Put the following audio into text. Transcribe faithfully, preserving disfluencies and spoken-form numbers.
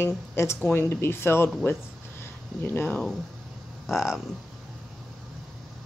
It's going to be filled with, you know, um,